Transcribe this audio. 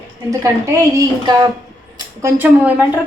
ఎందుకంటే ఇది ఇంకా కొంచెం ఏమంటారు.